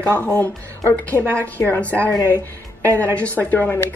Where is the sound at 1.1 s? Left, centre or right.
Right.